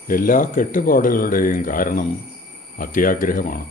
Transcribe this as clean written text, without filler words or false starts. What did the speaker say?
എല്ലാ കെട്ടുപാടുകളുടെയും കാരണം അത്യാഗ്രഹമാണ്.